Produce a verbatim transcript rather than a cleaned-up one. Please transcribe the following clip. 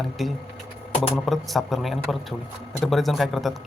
आणि ते बघून परत साफ करणे आणि परत ठेवणे. नाहीतर बरेच जण काय करतात.